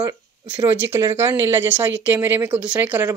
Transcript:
फिरोजी कलर का, नीला जैसा, ये कैमरे में कोई दूसरा ही कलर।